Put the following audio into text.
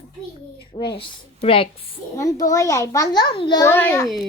Rex Rex มันตัวใหญ่บัลเริ่มเลยอะ